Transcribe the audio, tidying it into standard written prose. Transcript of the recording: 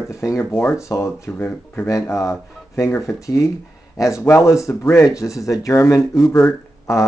The fingerboard, so to prevent finger fatigue, as well as the bridge. This is a German Ubert